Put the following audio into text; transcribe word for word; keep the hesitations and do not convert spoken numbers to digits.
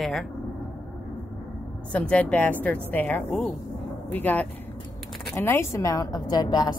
There. Some dead bastards there. Ooh, we got a nice amount of dead bastards.